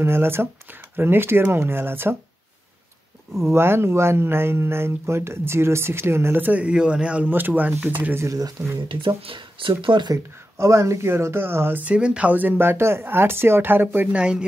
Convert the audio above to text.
हुनेवाला छ र नेक्स्ट इयरमा हुनेवाला छ 1199.06ले हुनेवाला छ। यो भने अलमोस्ट 1200 जस्तो नै हो, ठिक छ। सो पर्फेक्ट। अब हामीले के गरौँ त, 7000बाट 818.9।